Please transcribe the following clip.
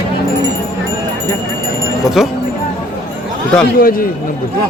কত টোটাল? 90।